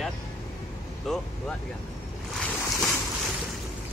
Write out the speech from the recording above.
Lihat. 1, 2, 3.